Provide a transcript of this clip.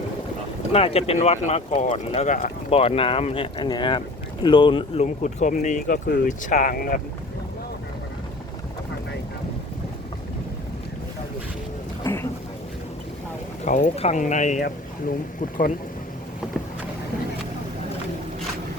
น่าจะเป็นวัดมาก่อนแล้วก็บ่อน้ำเนี่ยอันเนี้ยครับหลุมขุดค้นนี้ก็คือช้างครับ เขาข้างในครับหลุมขุดค้น